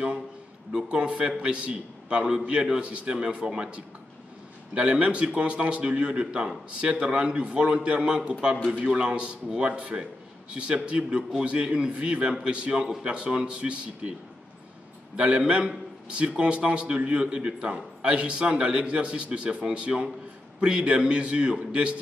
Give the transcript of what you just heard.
D'aucun fait précis par le biais d'un système informatique. Dans les mêmes circonstances de lieu de temps, s'être rendu volontairement coupable de violence ou voie de fait, susceptible de causer une vive impression aux personnes suscitées. Dans les mêmes circonstances de lieu et de temps, agissant dans l'exercice de ses fonctions, pris des mesures destinées.